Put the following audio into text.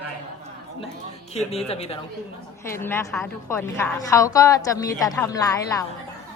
คลิปนี้จะมีแต่น้องพึ่งนะคะ เห็นไหมคะทุกคนค่ะ เขาก็จะมีแต่ทำร้ายเรา